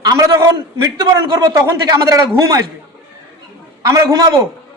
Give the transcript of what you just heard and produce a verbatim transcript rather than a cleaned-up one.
আমরা যখন মৃত্যুবরণ করব তখন থেকে আমাদের একটা ঘুম আসবে, আমরা ঘুমাবো।